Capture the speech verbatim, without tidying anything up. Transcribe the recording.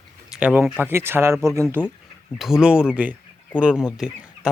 এবং পাখি ছাড়ার পর কিন্তু ধুলো উড়বে কুড়োর মধ্যে।